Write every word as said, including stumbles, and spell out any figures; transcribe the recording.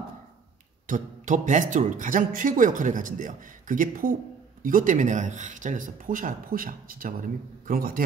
The, the best role, 가장 최고의 역할을 가진대요. 그게 포 이것 때문에 내가 하, 잘렸어. 포샤, 포샤. 진짜 발음이 그런 것 같아요.